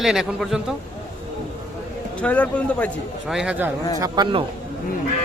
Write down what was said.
এখন পর্যন্ত? 6000 পর্যন্ত পাইছি। 6000 মানে 56।